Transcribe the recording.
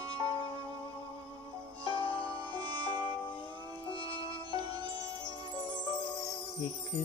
एक।